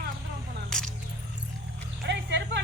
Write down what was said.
அடே செருப்பு.